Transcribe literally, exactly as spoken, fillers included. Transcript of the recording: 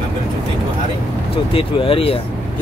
Ambil cuti dua hari. Cuti dua hari ya.